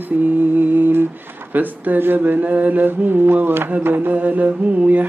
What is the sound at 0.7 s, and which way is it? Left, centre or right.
Humming, right.